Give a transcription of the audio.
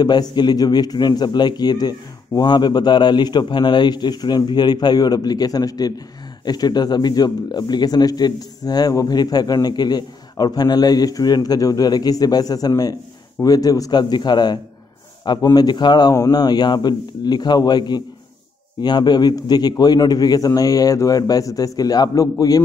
22 के लिए जो भी स्टूडेंट्स अप्लाई किए थे वहाँ पे बता रहा है list of finalised student verify your application status। अभी जो एप्लीकेशन स्टेटस है वो वेरीफाई करने के लिए और फाइनलाइज स्टूडेंट का जो 2021 से 22 सेशन में हुए थे उसका दिखा रहा है। आपको मैं दिखा रहा हूँ ना, यहाँ पे लिखा हुआ है कि यहाँ पे अभी देखिए कोई नोटिफिकेशन नहीं आया 2022 से 23 के लिए। आप लोग को ये।